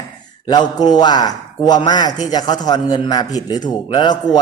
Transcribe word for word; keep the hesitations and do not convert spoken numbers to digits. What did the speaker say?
เรากลัวกลัวมากที่จะเขาทอนเงินมาผิดหรือถูก แล้วเรากลัว